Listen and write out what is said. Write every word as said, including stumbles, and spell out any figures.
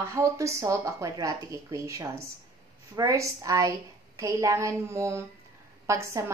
How to solve a quadratic equations? First ay kailangan mong pagsama.